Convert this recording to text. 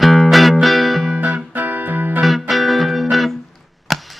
(no speech)